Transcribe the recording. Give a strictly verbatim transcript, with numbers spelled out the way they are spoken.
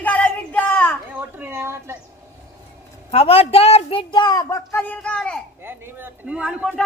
బిడ్డ. ఏ ఒట్టు, నేనేమనట్లే. ఖబర్దార్ బిడ్డ, బొక్క తిరగాలి. ఏ నీ మీద ఒట్టు. నువ్వు అనుకుంటా.